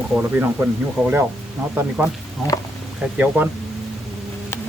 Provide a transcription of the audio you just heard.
เขาแล้วพี่น้องคนหิวเขาแล้วเอาตอนนี้ก่อนเอาไข่เจียวก่อน